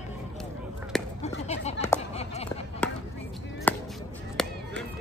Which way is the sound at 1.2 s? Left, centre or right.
Left.